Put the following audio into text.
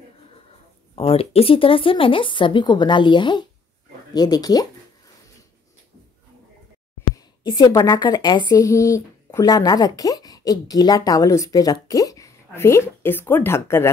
और इसी तरह से मैंने सभी को बना लिया है। ये देखिए, इसे बनाकर ऐसे ही खुला ना रखें, एक गीला टॉवल उस पर रख के फिर इसको ढक कर रख।